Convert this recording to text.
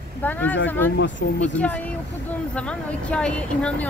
Ben her zaman Özellikle olmazsa olmazınız. Hikayeyi okuduğum zaman o hikayeye inanıyorum.